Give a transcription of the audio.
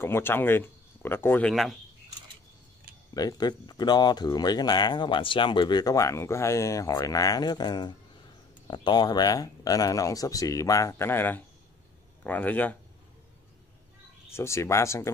Cộng 100.000 của đá côi hình 5. Đấy, tôi cứ đo thử mấy cái ná các bạn xem, bởi vì các bạn cứ hay hỏi ná nước to hay bé. Đây này, nó cũng xấp xỉ 3 cái này này. Các bạn thấy chưa? Xấp xỉ 3 cm.